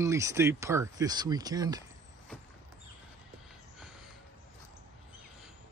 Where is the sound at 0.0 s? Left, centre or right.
Centre.